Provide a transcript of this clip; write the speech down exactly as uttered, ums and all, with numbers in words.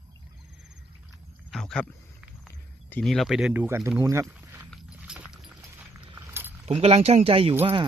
เอาครับ ทีนี้เราไปเดินดูกันตรงนู้นครับ ผมกำลังชั่งใจอยู่ว่า